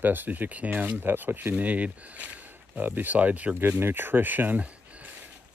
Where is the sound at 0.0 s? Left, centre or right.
Right.